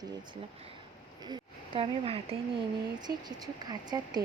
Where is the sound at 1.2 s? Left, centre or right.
Centre.